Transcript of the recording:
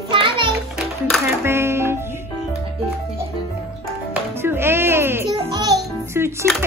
Cabbage. Two cabbage. Two eggs. Two eggs. Two chicken.